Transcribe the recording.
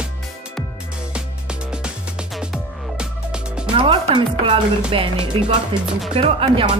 Una volta mescolato per bene ricotta e zucchero, andiamo ad